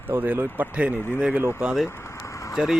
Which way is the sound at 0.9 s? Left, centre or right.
Left.